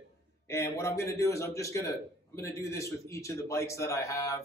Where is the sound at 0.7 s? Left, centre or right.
Centre.